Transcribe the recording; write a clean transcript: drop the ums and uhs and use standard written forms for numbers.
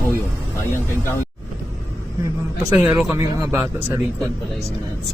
Kahoy, oh. Sayang kayong kahoy. May mga pasahero kami mga bata sa likod. Pala yung.